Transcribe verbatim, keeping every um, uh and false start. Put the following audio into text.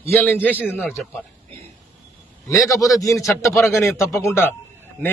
ఇవాళ నేను చేసింది నాకు చెప్పాలి. లేకపోతే దీని చట్టపరంగా నేను తప్పకుండా.